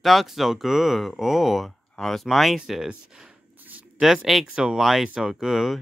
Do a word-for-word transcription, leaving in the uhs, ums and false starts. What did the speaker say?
Duck so good. Oh, how's my sis? This egg so light so good.